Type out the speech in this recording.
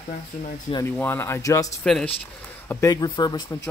Master 1991. I just finished a big refurbishment job.